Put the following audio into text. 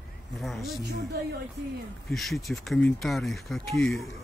Разные. Пишите в комментариях, какие.